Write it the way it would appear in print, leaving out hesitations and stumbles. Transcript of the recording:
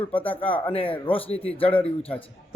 પતાકા અને રોશનીથી ઝળહળી ઉઠ્યા છે.